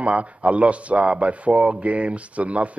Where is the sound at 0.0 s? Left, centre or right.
Right.